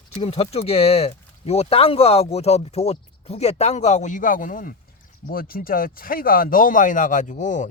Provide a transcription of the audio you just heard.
지금 저쪽에 요거 딴 거하고 저거 두 개 딴 거하고 이거하고는 뭐 진짜 차이가 너무 많이 나가지고.